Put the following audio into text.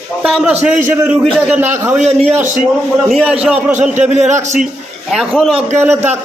তা আমরা সেই হিসেবে রুগীটাকে না খাওয়িয়ে নিয়ে আসছি, নিয়ে এসে অপারেশন টেবিলে রাখছি। এখন অজ্ঞানের ডাক্তার।